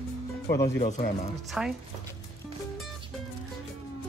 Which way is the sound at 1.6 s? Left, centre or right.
Centre.